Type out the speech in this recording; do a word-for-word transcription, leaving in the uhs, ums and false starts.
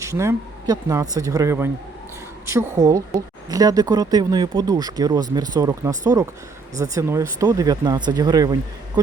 п'ятнадцять гривень. Чохол для декоративної подушки розмір сорок на сорок за ціною сто дев'ятнадцять гривень.